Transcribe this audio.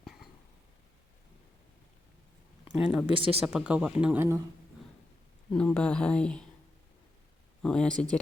Ayan, oh, busy sa paggawa ng ano, ng bahay. Oh, ayan si.